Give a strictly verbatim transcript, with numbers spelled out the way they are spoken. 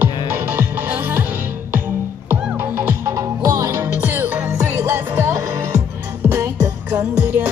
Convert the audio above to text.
Uh-huh. One, two, three, let's go. 날 또 건드려.